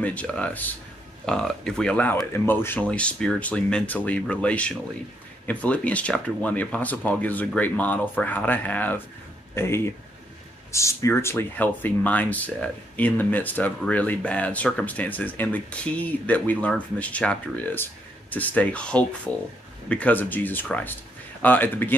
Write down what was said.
Us, if we allow it, emotionally, spiritually, mentally, relationally. In Philippians chapter 1, the Apostle Paul gives us a great model for how to have a spiritually healthy mindset in the midst of really bad circumstances. And the key that we learn from this chapter is to stay hopeful because of Jesus Christ. At the beginning